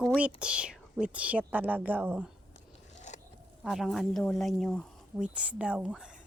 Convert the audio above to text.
Witch. Witch siya talaga, oh. Parang ang lola nyo. Witch daw.